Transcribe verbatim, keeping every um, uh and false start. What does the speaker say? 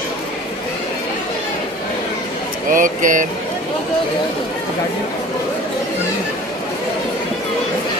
Okay.